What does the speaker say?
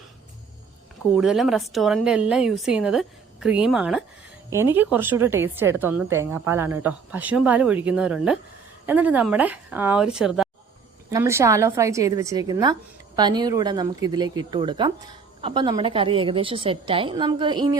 കൂടുതലും റെസ്റ്റോറന്റ് എല്ലാം യൂസ് ചെയ്യുന്നത് ക്രീമാണ്. എനിക്ക് കുറച്ചുകൂടി ടേസ്റ്റ് എടുത്തൊന്ന് തേങ്ങാപ്പാലാണ് കേട്ടോ. പശുവും പാൽ ഒഴിക്കുന്നവരുണ്ട്. എന്നിട്ട് നമ്മുടെ ആ ഒരു നമ്മൾ ഷാലോ ഫ്രൈ ചെയ്ത് വെച്ചിരിക്കുന്ന പനീറൂടെ നമുക്ക് ഇതിലേക്ക് ഇട്ട് കൊടുക്കാം. അപ്പോൾ നമ്മുടെ കറി ഏകദേശം സെറ്റായി. നമുക്ക് ഇനി